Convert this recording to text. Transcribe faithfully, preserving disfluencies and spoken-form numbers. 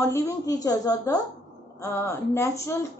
Living creatures or the uh, natural.